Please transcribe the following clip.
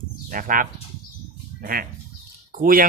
นะครับ นะฮะ ครูยัง